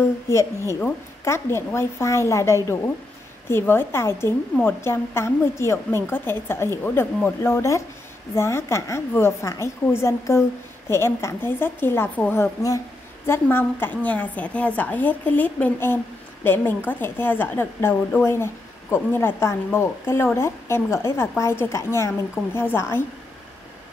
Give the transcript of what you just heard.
Hiện hữu, cáp điện wifi là đầy đủ. Thì với tài chính 180 triệu mình có thể sở hữu được một lô đất giá cả vừa phải, khu dân cư, thì em cảm thấy rất chi là phù hợp nha. Rất mong cả nhà sẽ theo dõi hết cái clip bên em để mình có thể theo dõi được đầu đuôi này, cũng như là toàn bộ cái lô đất em gửi và quay cho cả nhà mình cùng theo dõi.